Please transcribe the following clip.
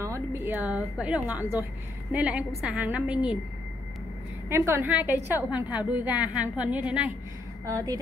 Nó bị gãy đầu ngọn rồi nên là em cũng xả hàng 50.000. Em còn hai cái chậu hoàng thảo đùi gà hàng thuần như thế này. Thì.